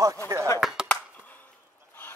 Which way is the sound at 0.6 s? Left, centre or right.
Centre.